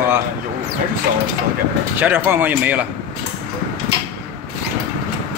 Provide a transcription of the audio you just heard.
啊？有，还是小小点儿。小点放放就没有了。